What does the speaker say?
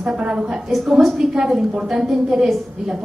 Esta paradoja es cómo explicar el importante interés y la